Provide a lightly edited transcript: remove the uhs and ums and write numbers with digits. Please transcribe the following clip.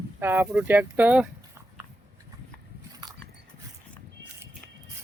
આ આપણું ટ્રેક્ટર.